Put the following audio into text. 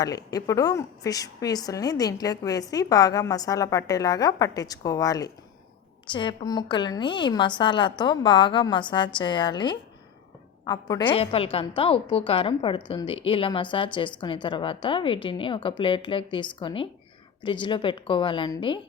ఇప్పుడు ఫిష్ పీసుల్ని దీంట్లోకి వేసి బాగా మసాలా పట్టేలాగా పట్టించుకోవాలి. చేప ముక్కలని ఈ మసాలాతో బాగా మసాజ్ చేయాలి. అప్పుడే చేపలకంతా ఉప్పు కారం పడుతుంది. ఇలా మసాజ్ చేసుకున్న తర్వాత వీటిని ఒక ప్లేట్లోకి తీసుకొని ఫ్రిడ్జ్లో పెట్టుకోవాలండి.